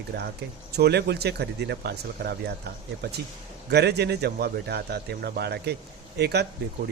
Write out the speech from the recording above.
ગ્રાહકે છોલે કુલચે ખરીદીને પાર્સલ કરાવ્યા હતા. એ પછી ઘરે જઈને જમવા બેઠા હતા. તેમના બાળકે એકાદ બેકોડી.